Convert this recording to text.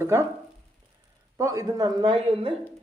കൊടുക്കാം. അപ്പോൾ ഇത് നന്നായി ഒന്ന്